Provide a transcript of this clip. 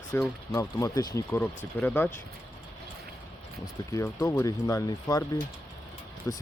Сил на автоматичній коробці передач. Ось таке авто в оригінальній фарбі.